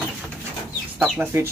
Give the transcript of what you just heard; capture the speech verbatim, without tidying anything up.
Stock na switch.